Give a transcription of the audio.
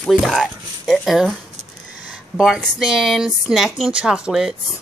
We got Barkston Snacking Chocolates.